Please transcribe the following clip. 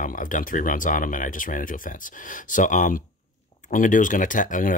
I've done 3 runs on them, and I just ran into a fence. So what I'm gonna do is I'm gonna